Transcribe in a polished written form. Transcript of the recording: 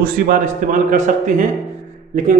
दूसरी बार इस्तेमाल कर सकते हैं, लेकिन।